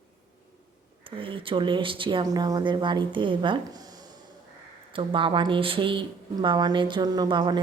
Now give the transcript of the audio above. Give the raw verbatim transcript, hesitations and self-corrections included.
তো এই চলে এসছি আমরা আমাদের বাড়িতে এবার। তো বাবান এসেই বাবানের জন্য বাবানের।